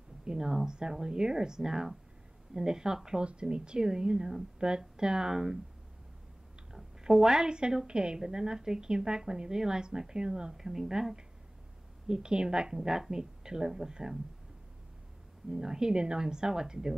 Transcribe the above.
Several years now, and they felt close to me too. But for a while he said okay, but then after he came back, when he realized my parents were coming back, he came back and got me to live with him. He didn't know himself what to do.